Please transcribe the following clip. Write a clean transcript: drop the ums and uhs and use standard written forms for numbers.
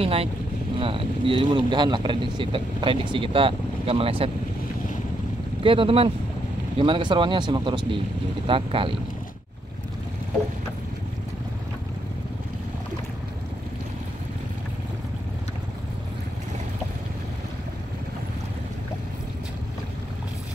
Naik. Nah, jadi mudah-mudahan lah prediksi kita gak meleset. Oke teman-teman, gimana keseruannya? Simak terus di video kita kali ini.